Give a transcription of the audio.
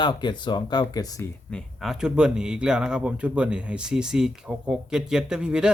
972 974นี่เอาชุดเบิ้ลนี่อีกแล้วนะครับผมชุดเบิ้ลนี่ให้ 4 4 6 6 7 7เด้อพี่พี่เด้อ